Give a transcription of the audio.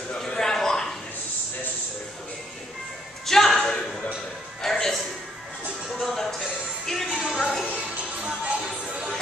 To grab on. Jump! There it is. We'll build up to it. Even if you do a burpee.